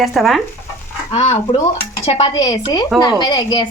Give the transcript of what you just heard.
చేస్తావా? ఇప్పుడు చపాతీ వేసి దాని మీద ఎగ్.